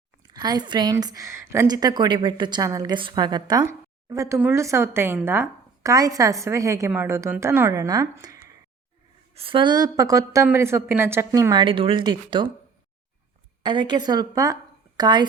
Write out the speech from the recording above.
Hi friends, Ranjita ಕೋಡಿಬೆಟ್ಟು ಚಾನಲ್ಗೆ ಸ್ವಾಗತ. ಇವತ್ತು ಮುಳ್ಳು ಸೌತೆಯಿಂದ ಕಾಯಿ ಸಾಸಿವೆ ಹೇಗೆ ಮಾಡೋದು ಅಂತ ನೋಡೋಣ. ಸ್ವಲ್ಪ ಕೊತ್ತಂಬರಿ ಸೊಪ್ಪಿನ ಚಟ್ನಿ ಮಾಡಿದ್ದು ಉಳಿದಿತ್ತು, ಅದಕ್ಕೆ ಸ್ವಲ್ಪ ಕಾಯಿ.